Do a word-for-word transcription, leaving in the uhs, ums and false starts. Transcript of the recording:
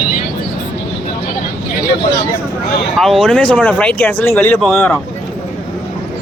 அவன் ஒன்றுமே சொல்ல மாட்டான். ஃப்ளைட் கேன்சல், நீங்கள் வெளியில் போங்கிறான்.